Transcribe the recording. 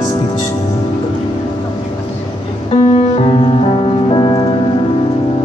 Bitte schön.